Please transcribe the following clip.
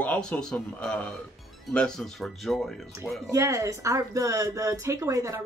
Also some lessons for joy as well. Yes, the takeaway that I